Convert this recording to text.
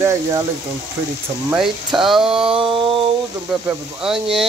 That, y'all, look at them pretty tomatoes, them bell peppers, onions.